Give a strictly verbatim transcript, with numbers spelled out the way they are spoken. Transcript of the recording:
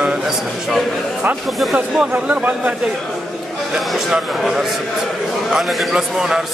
أسهل ان شاء الله. عندكم déplacement نهار الأربعاء المهدية؟ لا، مش نهار الأربعاء، نهار السبت عندنا déplacement نهار.